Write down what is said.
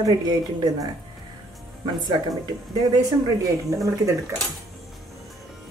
Ready ആയിട്ടുണ്ട് എന്ന് മനസ്സിലാക്കാൻ പറ്റും. ഇത് ഏകദേശം റെഡി ആയിട്ടുണ്ട്. നമ്മൾക്കിതെടുക്കാം.